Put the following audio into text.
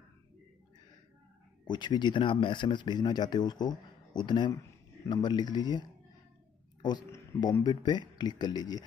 कुछ भी जितना आप SMS भेजना चाहते हो उसको उतने नंबर लिख दीजिए और बॉम्बिट पे क्लिक कर लीजिए।